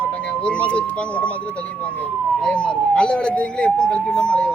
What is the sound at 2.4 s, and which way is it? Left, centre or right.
Speech, left.